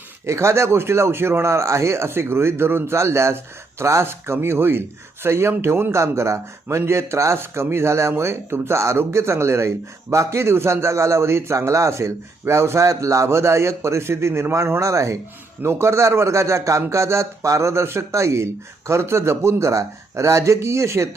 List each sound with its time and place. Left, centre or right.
0.3 s speech: right
13.2 s speech: right